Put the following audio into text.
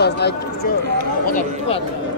Aytdik, odam.